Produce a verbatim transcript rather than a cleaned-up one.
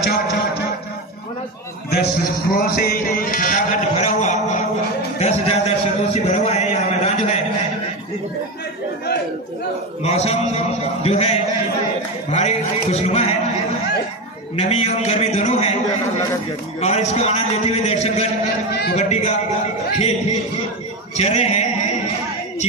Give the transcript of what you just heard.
दर्शकों से खचाखच भरा हुआ, दस हजार दर्शकों से भरा हुआ है यह मैदान जो है। मौसम जो है भारी खुशनुमा है, नमी एवं गर्मी दोनों है और इसका आनंद लेते हुए दर्शकगण कबड्डी का खेल चल रहे हैं।